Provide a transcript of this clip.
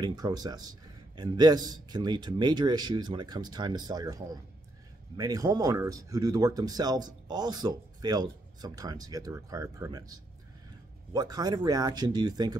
Process. And this can lead to major issues when it comes time to sell your home. Many homeowners who do the work themselves also fail sometimes to get the required permits. What kind of reaction do you think